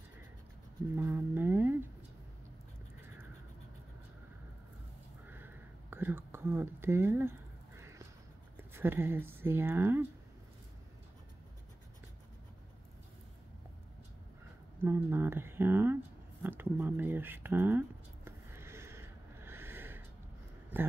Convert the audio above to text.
Mamy krokodyl, frezja, monarchia, a tu mamy jeszcze.